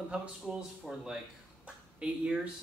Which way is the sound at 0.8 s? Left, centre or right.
Centre.